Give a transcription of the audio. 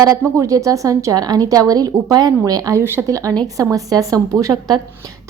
सकारात्मक ऊर्जेचा संचार आणि त्यावरील उपायांमुळे आयुष्यातील अनेक समस्या संपू शकतात.